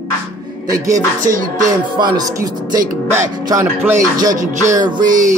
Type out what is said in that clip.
They give it to you, then find an excuse to take it back. Trying to play judge and jury.